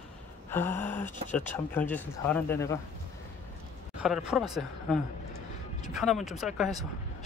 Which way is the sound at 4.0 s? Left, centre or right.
Centre.